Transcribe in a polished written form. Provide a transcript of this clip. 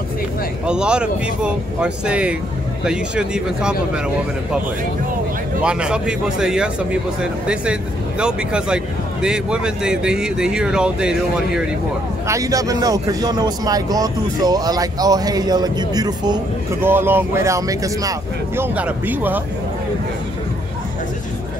A lot of people are saying that you shouldn't even compliment a woman in public. Why not? Some people say yes, some people say no. They say no because like women, they hear it all day. They don't want to hear it anymore. Now you never know, because you don't know what somebody going through. So like, oh hey, yo, like you beautiful, could go a long way down, make her smile. You don't gotta be with her.